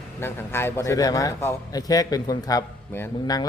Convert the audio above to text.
นั่งทางท้ายบ่ได้ แสดงว่า นั่งกับเขา ไอ้แขกเป็นคนขับ แม่น มึงนั่ง